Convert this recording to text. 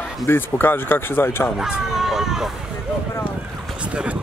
Dic, pokaži, kak še zdaj čamec.